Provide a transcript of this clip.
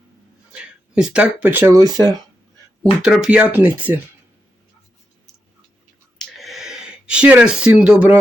Ось так почалося утро п'ятниці. Ще раз всім доброго.